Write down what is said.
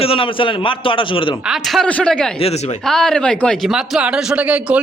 আমার চ্যানেল মাত্র 1800 করে দিলাম। 1800 টাকায় দিয়ে দিছি ভাই। আরে ভাই, কয় কি, মাত্র 1800 টাকায়।